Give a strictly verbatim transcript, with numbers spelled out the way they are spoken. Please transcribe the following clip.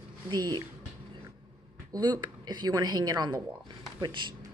The loop if you want to hang it on the wall, which